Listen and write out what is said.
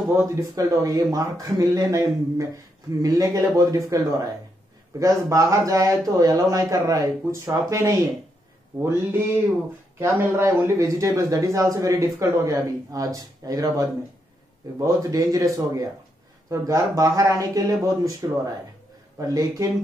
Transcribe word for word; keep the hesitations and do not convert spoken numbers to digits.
बहुत डिफिकल्ट हो गया। ये मार्कर मिलने नहीं मिलने के लिए बहुत डिफिकल्ट हो रहा है, because बाहर जाए तो अलाउ नहीं कर रहा है, कुछ शॉप में नहीं है। ओनली क्या मिल रहा है, only vegetables, that is also very difficult हो गया अभी आज हैदराबाद में, बहुत डेंजरस हो गया। तो घर बाहर आने के लिए बहुत मुश्किल हो रहा है, पर लेकिन।